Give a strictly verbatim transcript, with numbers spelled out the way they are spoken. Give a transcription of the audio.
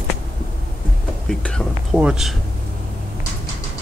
Big covered porch.